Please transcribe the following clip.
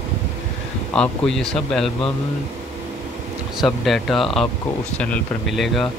आपको ये सब एल्बम, सब डाटा आपको उस चैनल पर मिलेगा।